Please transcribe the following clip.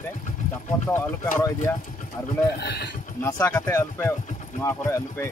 ᱪᱟᱯᱚᱞ ᱫᱚ ᱟᱞᱚᱯᱮ ᱦᱚᱨᱚᱜ ᱤᱫᱤᱭᱟ, ᱟᱨ ᱵᱚᱞᱮ ᱱᱟᱥᱟ ᱠᱟᱛᱮ ᱟᱞᱚᱯᱮ ᱱᱚᱣᱟ ᱠᱚᱨᱮ ᱟᱞᱚᱯᱮ।